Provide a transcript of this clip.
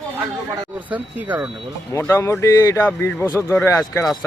করছেন কি কারণে বলেন? মোটামুটি এটা 20 বছর ধরে আজকে রাস্তা।